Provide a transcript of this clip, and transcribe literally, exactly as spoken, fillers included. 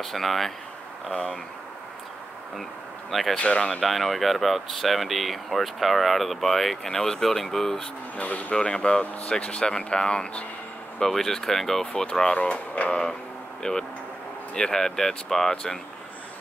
And I, um, like I said, on the dyno, we got about seventy horsepower out of the bike, and it was building boost. It was building about six or seven pounds, but we just couldn't go full throttle. Uh, it would, it had dead spots, and